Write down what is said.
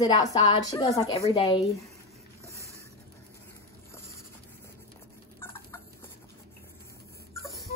It outside. She goes like every day.